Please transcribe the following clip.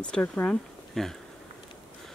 It's dark brown? Yeah.